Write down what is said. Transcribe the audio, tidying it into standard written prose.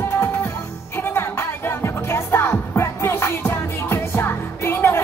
힘이 난 달려 never can't stop. 랩 시작이 can't shot. 비명을.